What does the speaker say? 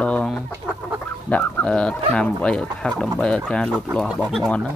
ងដាក់ថ្នាំអ្វីឲ្យផឹក ដើម្បីឲ្យការលូតលាស់របស់មាន់ហ្នឹង។